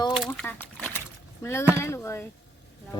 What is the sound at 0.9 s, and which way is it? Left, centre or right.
Splash, centre.